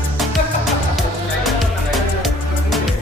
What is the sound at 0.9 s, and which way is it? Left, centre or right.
Music, centre.